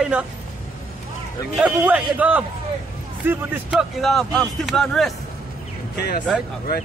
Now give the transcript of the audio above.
You know? Everywhere you go have civil destruction, you have civil unrest. Chaos, right?